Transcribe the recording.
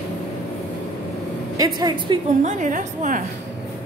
It takes people money, that's why.